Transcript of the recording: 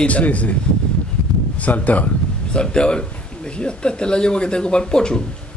Sí, sí. Salteador. Salteador. Le dije, ya está, esta es la yegua que tengo para el potro.